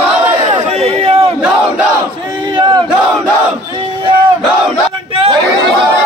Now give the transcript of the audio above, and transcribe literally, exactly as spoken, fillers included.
C M down down, C M down down, C M down.